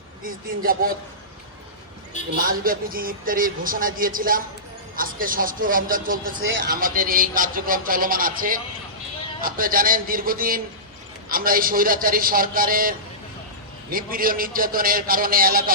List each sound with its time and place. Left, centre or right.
0.2 s a man's voice: right
2.3 s a man's voice: right